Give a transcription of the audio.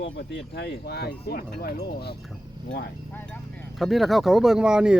ประเทศไทย ควาย100 โลครับ ว้าย ครับนี่แหละครับเขาเบิ่งว่านี่